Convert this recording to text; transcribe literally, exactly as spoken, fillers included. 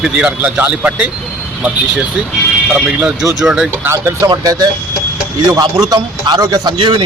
తీయడానికి ఇలా జాలి పట్టి మరి తీసేసి తర్వాత మిగిలిన జ్యూస్ చూడండి. నాకు తెలిసిన మటుకైతే ఇది ఒక అమృతం, ఆరోగ్య సంజీవిని.